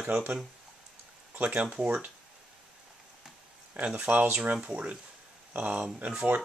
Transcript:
Open, click Import, and the files are imported.